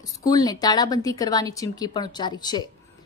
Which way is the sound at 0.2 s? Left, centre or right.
Centre.